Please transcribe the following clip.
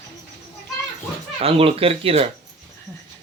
आंघोळ कर की र.